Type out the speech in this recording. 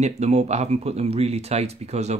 Nip them up. I haven't put them really tight because